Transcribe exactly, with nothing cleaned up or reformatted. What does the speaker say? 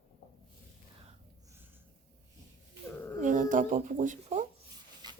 예나도 아빠 보고 싶어?